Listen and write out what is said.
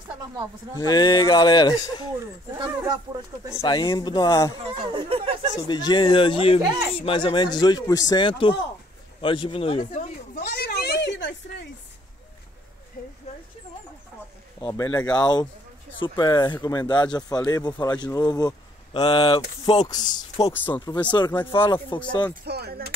Tá normal, você não E aí, galera. Puro. Você tá no lugar puro onde que eu tô. Saindo numa subidinha de mais ou menos 18%. Olha, diminuiu. Vamos tirar uma aqui, nós três? Nós tiramos a foto. Ó, bem legal. Super recomendado, já falei, vou falar de novo. Folkestone, professora, como é que fala? Folkestone?